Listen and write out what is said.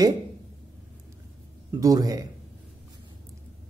दूर है।